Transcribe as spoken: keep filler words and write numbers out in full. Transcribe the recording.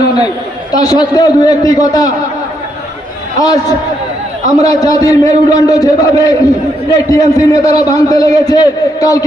নেই, তা সত্ত্বেও দু একটি কথা। আজ আমরা জাতির মেরুদণ্ড যেভাবে এই টিএমসি নেতারা ভাঙতে লেগেছে, কালকে।